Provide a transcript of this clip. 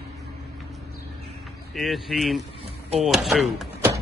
1802.